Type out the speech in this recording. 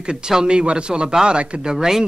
You could tell me what it's all about. I could arrange.